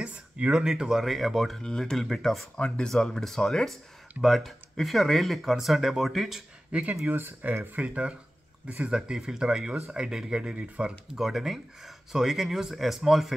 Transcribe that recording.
You don't need to worry about a little bit of undissolved solids, but if you're really concerned about it, you can use a filter. This is the tea filter I use. I dedicated it for gardening. So you can use a small filter.